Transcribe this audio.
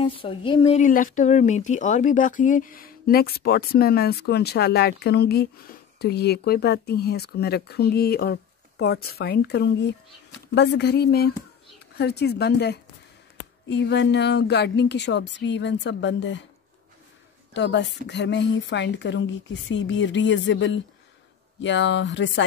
सो ये मेरी left over मेथी और भी बाकी है, नेक्स्ट पॉट्स में मैं इसको इंशाल्लाह ऐड करूँगी। तो ये कोई बात नहीं है, इसको मैं रखूँगी और पॉट्स फाइंड करूँगी। बस घर ही में हर चीज़ बंद है, इवन गार्डनिंग की शॉप्स भी इवन सब बंद है, तो बस घर में ही फाइंड करूँगी किसी भी रीयूजेबल या रिसाइकल।